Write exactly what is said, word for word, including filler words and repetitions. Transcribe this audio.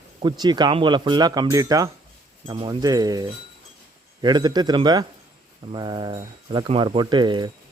குச்சி காம்புகளை ஃபுல்லாக கம்ப்ளீட்டாக நம்ம வந்து எடுத்துட்டு திரும்ப நம்ம விளக்குமாறு போட்டு.